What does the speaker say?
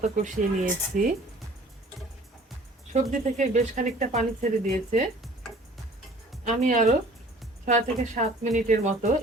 কষিয়ে নিয়েছি। সবজি থেকে বেশ খানিকটা পানি ছেড়ে দিয়েছে। আমি আরও 6 থেকে 7 মিনিটের মতো।